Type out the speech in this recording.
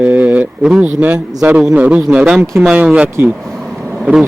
Różne, zarówno różne ramki mają, jak i różne.